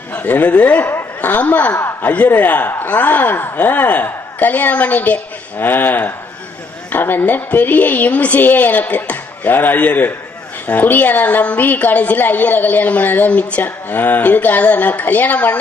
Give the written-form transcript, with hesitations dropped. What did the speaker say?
என்னது? ஆமா. ஐயரையா? ஆ. கல்யாணம் பண்ணிட்டேன். அவன் தான் பெரிய இம்சையே எனக்கு. யார் ஐயரு? குடியானா நம்பி கடைசியில ஐயரை கல்யாணம் பண்ணாதான் மிச்சம். இதுக்காக நான் கல்யாணம் பண்ண.